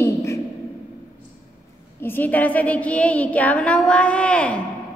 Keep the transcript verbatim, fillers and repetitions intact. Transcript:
इसी तरह से देखिए ये क्या बना हुआ है?